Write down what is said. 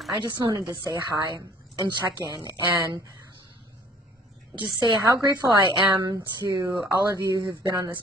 I just wanted to say hi and check in and just say how grateful I am to all of you who've been on this